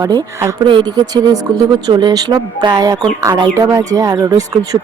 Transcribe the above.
তারপরে এইদিকে ছেলে স্কুল থেকে চলে আসলো, প্রায় এখন 2:30 বাজে, আর ওর স্কুল ছুটি।